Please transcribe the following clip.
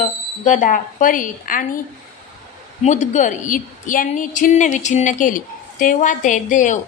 गदा, परीघ आणि मुद्गर यांनी छिन्नविच्छिन्न केली. तेव्हा ते देव.